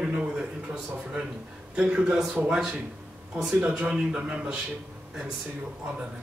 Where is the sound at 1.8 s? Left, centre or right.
Centre.